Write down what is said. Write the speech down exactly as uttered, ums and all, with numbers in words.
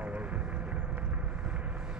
All over.